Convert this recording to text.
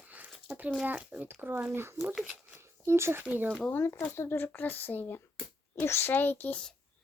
Наприклад, від Куромі, будуть в інших відео, бо вони просто дуже красиві. І ще якісь.